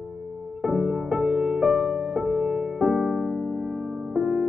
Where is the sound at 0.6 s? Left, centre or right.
Centre.